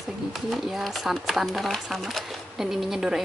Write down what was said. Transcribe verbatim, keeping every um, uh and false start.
Gigi ya standar lah sama. Dan ininya Doraemon.